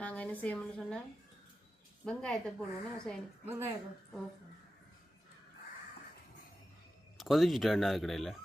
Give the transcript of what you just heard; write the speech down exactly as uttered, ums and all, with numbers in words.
நாங்கள் என்ன செய்யணும்னு சொன்னால் வெங்காயத்தை போடுவோம். சரி, வெங்காயம். ஓ. கொதிச்சுட்டோம் என்ன அது கடையில்.